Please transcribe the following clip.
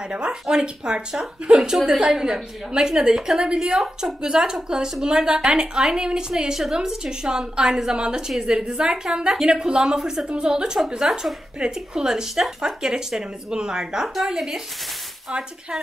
Var. 12 parça. Çok detay biliyorum. Makinede yıkanabiliyor. Çok güzel, çok kullanışlı. Bunları da yani aynı evin içinde yaşadığımız için şu an aynı zamanda çeyizleri dizerken de yine kullanma fırsatımız oldu. Çok güzel, çok pratik, kullanışlı. Ufak gereçlerimiz bunlar da. Şöyle bir artık her